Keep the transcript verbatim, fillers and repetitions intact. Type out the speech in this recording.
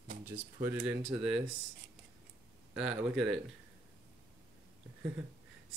And just put it into this. Ah, look at it.